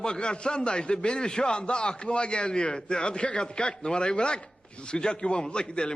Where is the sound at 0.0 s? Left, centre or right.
Left.